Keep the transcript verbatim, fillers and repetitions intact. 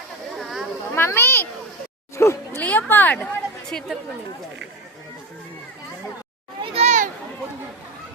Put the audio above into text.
Mummy, leopard, చిరుతపులి.